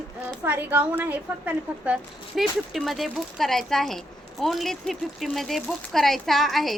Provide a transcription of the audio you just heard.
Sorry, गाऊन आहे. फक्त आणि फक्त 350मध्ये बुक करायचा आहे. ओनली 350मध्ये बुक करायचा आहे.